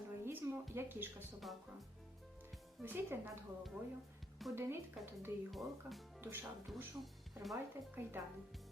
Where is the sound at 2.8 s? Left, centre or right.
Right.